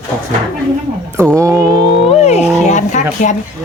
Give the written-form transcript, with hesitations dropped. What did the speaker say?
โอ้ แขนคักแขน